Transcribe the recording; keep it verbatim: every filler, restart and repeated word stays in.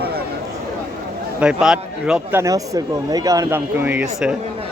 ভাই পাট রপ্তানি হচ্ছে কম, এই কারণে দাম কমে গেছে।